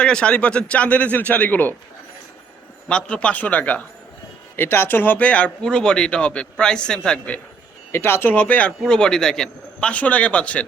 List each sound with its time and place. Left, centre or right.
0.0 s speech: centre
2.9 s speech: centre
7.9 s speech: left; by 9.9 s centre
9.9 s speech: centre